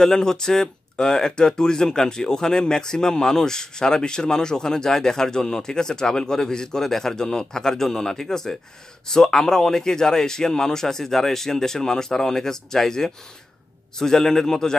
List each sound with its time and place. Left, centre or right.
0.0 s speech: centre